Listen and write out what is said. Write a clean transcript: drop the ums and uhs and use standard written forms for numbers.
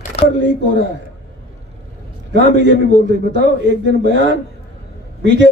पर लीक हो रहा है। कहां बीजेपी बोल रही बताओ? एक दिन बयान बीजेपी।